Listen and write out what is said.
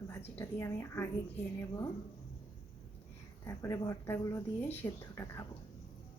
ভাজিটা দিয়ে আমি আগে খেয়ে নেব, তারপরে ভর্তাগুলো দিয়ে সেদ্ধটা খাবো।